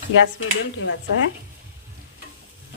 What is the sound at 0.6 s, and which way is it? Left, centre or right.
Speech, left.